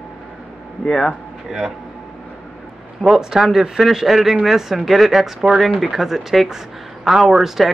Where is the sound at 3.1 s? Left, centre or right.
Centre.